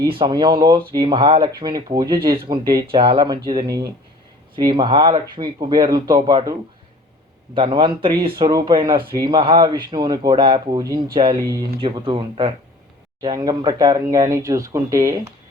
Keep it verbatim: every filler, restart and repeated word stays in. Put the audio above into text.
ఈ సమయంలో శ్రీ మహాలక్ష్మిని పూజ చేసుకుంటే చాలా మంచిదని, శ్రీ మహాలక్ష్మి కుబేరులతో పాటు ధన్వంతరి స్వరూపైన శ్రీ మహావిష్ణువుని కూడా పూజించాలి అని చెబుతూ ఉంటారు. పంచాంగం ప్రకారంగానే చూసుకుంటే.